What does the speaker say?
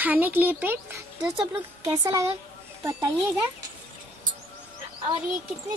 खाने के लिए पेड़। दोस्तों आप लोग कैसा लगा बताइएगा। और ये कितने।